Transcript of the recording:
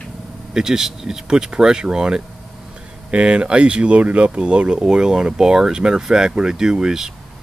It puts pressure on it. And I usually load it up with a load of oil on a bar. As a matter of fact, what I do is